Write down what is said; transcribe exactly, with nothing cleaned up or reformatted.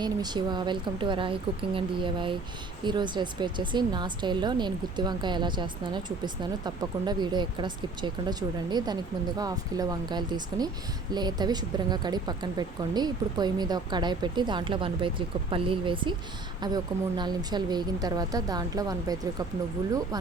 నేను మీ Shiva. Welcome to Varahi cooking and D I Y. ఈరోజు recipe వచ్చేసి నా స్టైల్లో నేను గుత్తి వంకాయ ఎలా చేస్తున్నానో చూపిస్తున్నాను. తప్పకుండా వీడియో ఎక్కడ స్కిప్ చేయకుండా చూడండి. దానికి ముందుగా హాఫ్ కిలో వంకాయలు తీసుకుని లేతవి శుభ్రంగా కడిగి పక్కన పెట్టుకోండి. ఇప్పుడు పొయ్యి మీద ఒక కడాయి పెట్టి దాంట్లో one by three cup పల్లీలు వేసి అవి ఒక మూడు నాలుగు నిమిషాలు వేగిన తర్వాత దాంట్లో one by three cup నువ్వులు,